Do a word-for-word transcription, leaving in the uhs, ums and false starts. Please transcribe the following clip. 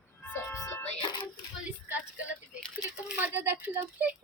সব সময় আমাকে বলিস কাঁচকলা দিবে, কিরকম মজা দেখলাম।